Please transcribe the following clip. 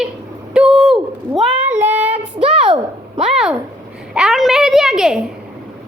2 1, let's go. মারো। এখন মেহেদি আগে।